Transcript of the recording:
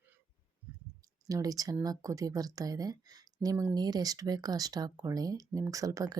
ನೋಡಿ, ಚೆನ್ನಾಗಿ ಕುದಿ ಬರ್ತಾಯಿದೆ. ನಿಮಗೆ ನೀರು ಎಷ್ಟು ಬೇಕೋ ಅಷ್ಟು ಹಾಕ್ಕೊಳ್ಳಿ. ನಿಮ್ಗೆ ಸ್ವಲ್ಪ.